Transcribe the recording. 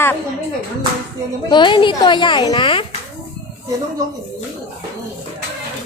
ยังไม่เห็นมันเลยเซียนยังไม่ เฮ้ย นี่ตัวใหญ่นะ เซียนต้องยกอย่างนี้